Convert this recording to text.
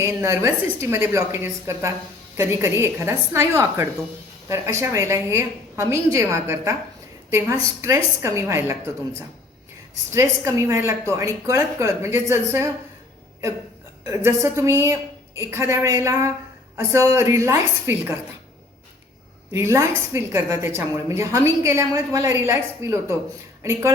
Nervous सिस्टीममध्ये blockages करतात, कधी कधी एखादा स्नायू आखडतो. तर अशा वेळेला हे हमिंग जेव्हा करता तेव्हा स्ट्रेस कमी व्हायला लागतो, तुमचा स्ट्रेस कमी व्हायला लागतो. आणि कळत कळत म्हणजे जसं जसं तुम्ही एखाद्या वेळेला असं रिलॅक्स फील करता, रिलॅक्स फील करता त्याच्यामुळे, म्हणजे हमिंग केल्यामुळे तुम्हाला रिलॅक्स फील होतो आणि कळत.